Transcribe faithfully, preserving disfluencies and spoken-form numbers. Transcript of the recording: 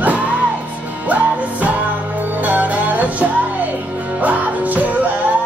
When the sun on the shade of the.